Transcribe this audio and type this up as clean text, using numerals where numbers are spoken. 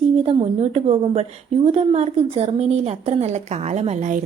ജീവിതം മുന്നോട്ട് പോകുമ്പോൾ യൂതന്മാർക്ക് ജർമ്മനിയിൽ അത്ര നല്ല കാലമല്ലായിരുന്നു.